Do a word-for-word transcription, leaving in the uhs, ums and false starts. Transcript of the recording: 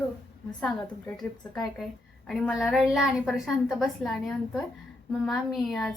मग सांगा तुमच्या ट्रिपचं काय काय. आणि मला रडला आणि परत शांत बसला आणि म्हणतोय, मम्मा, मी आज.